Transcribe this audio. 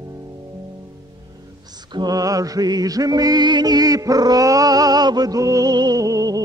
Скажи ж мені правду.